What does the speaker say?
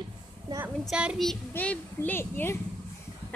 Nak mencari Beyblade ya.